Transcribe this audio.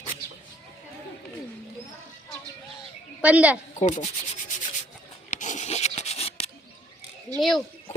15. ખોટો. 90.